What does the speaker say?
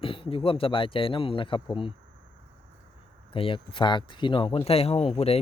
อยู่ความสบายใจนำนะครับผม ก็อยากฝากพี่น้องคนไทยเฮาผู้ใด